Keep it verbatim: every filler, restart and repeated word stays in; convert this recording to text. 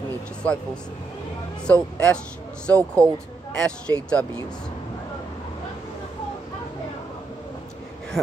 Me, just like those so S so-called S J Ws.